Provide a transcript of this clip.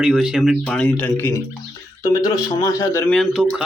હોય છે એમની પાણીની ટંકીની. તો મિત્રો, ચોમાસા દરમિયાન તો.